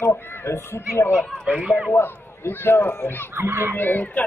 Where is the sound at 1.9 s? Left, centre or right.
Left.